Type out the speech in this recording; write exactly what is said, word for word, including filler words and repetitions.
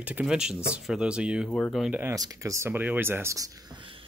To conventions, for those of you who are going to ask, because somebody always asks.